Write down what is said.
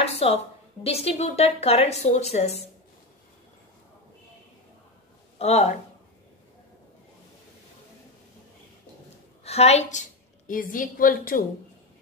Of distributed current sources are H is equal to